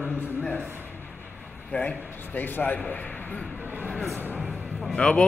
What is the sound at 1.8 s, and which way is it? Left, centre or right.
A man's voice, left.